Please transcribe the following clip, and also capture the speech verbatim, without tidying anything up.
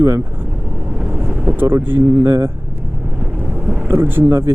Oto rodzinne, rodzinna wieś.